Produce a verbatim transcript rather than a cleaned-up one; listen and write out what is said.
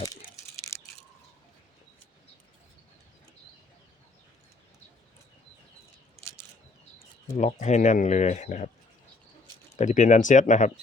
ล็อกให้แน่นเลยนะครับ ก็จะเป็นอันเซตนะครับ